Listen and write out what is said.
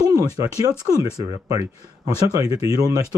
とんどの人は気がつくんですよ、やっぱり。社会に出ていろんな人